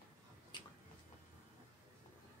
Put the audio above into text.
(no speech)